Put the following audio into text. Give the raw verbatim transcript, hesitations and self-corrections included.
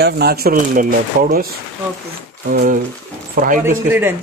Have natural uh, powders Okay. uh, for hibiscus. Ingredients.